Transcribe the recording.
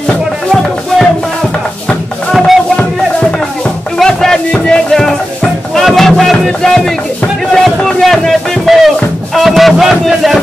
Iwataninyenda. Abo kwa mitabiki. Ibyakurya na vimo. Abo kwa.